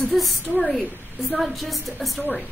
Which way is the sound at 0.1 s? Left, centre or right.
Centre.